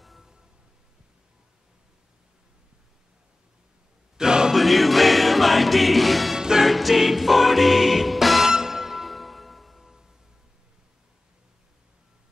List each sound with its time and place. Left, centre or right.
4.2 s music: centre
4.6 s music: centre
6.3 s music: centre
6.7 s music: centre
8.5 s music: centre
9.1 s music: centre